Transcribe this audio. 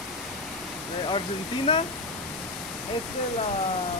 De Argentina. Este es la.